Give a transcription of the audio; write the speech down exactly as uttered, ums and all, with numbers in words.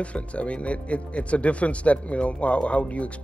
Difference. I mean, it, it, it's a difference that, you know, how, how do you